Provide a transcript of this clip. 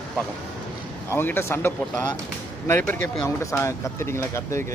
பார்க்கலாம். அவங்ககிட்ட சண்டை போட்டால் நிறைய பேர் கேட்பீங்க, அவங்ககிட்ட கத்துறீங்களா, கத்த வைக்கிறீங்க.